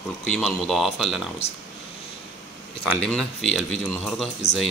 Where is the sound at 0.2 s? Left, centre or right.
Centre.